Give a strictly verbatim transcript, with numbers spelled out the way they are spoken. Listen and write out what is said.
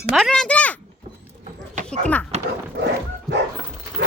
말을 안 들어! 새끼마.